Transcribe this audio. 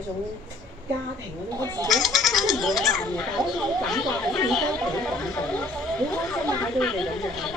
種家庭嗰種，我自己都唔會喊嘅，但係我嗰種感覺係好低好感動，好開心啊！睇到你哋咁樣。